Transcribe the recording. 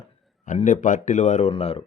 అన్ని పార్టీల వారు ఉన్నారు.